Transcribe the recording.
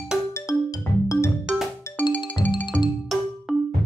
(no speech)